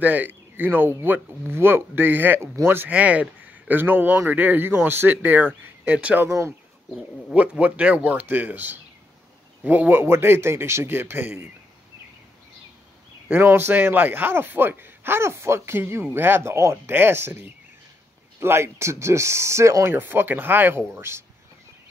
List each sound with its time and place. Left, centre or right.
0.0 s speech: right
2.4 s speech: right
2.9 s speech: centre
6.2 s speech: right
7.3 s speech: centre
13.3 s speech: right
19.9 s speech: right